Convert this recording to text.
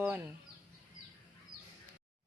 น